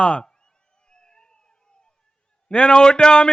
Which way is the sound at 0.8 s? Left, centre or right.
Left.